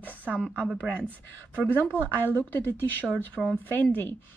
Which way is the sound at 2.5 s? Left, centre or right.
Left.